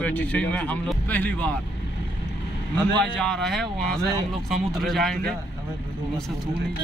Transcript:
में हम लोग पहली बार मुंबई जा रहे हैं, वहाँ से हम लोग समुद्र जाएंगे।